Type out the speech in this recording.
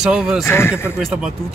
So che per questa battuta.